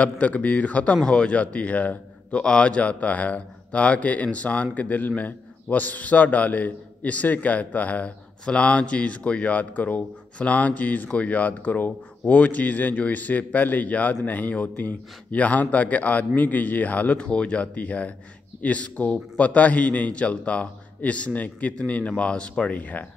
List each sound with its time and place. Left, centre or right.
0.0 s a man's voice: left